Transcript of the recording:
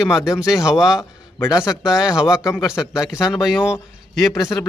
के माध्यम से हवा बढ़ा सकता है, हवा कम कर सकता है। किसान भाइयों, ये प्रेशर।